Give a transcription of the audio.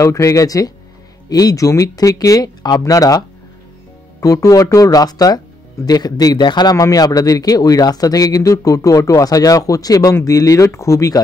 Out হয়ে গেছে। এই জমির থেকে আপনারা টোটো অটোর রাস্তা দেখালাম আমি আপনাদেরকে, ওই রাস্তা থেকে কিন্তু টোটো অটো আসা যাওয়া করছে এবং দিল্লি রোড খুবই কাছে।